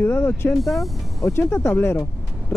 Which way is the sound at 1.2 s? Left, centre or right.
Left.